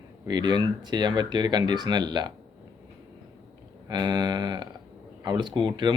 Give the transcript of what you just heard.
Video ചെയ്യാൻ പറ്റിയൊരു കണ്ടീഷനല്ല. അവൾ സ്കൂട്ടിയുടെ.